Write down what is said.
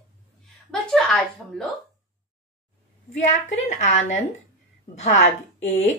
बच्चों, आज हम लोग व्याकरण आनंद भाग 1।